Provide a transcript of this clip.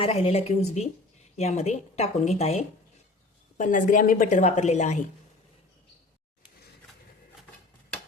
राहिलेला क्यूब्स बी यामध्ये टाकून घेत आहे. 50 ग्रॅम मी बटर वापरलेला आहे.